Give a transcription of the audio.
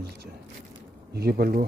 진짜. 이게 별로.